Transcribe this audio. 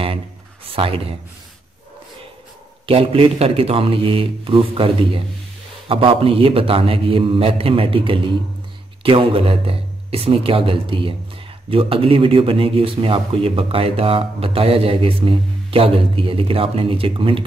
Hand side है। Calculate करके तो हमने ये प्रूफ कर दी है। अब आपने ये बताना है कि ये मैथमेटिकली क्यों गलत है, इसमें क्या गलती है। जो अगली वीडियो बनेगी उसमें आपको ये बाकायदा बताया जाएगा इसमें क्या गलती है, लेकिन आपने नीचे कमेंट।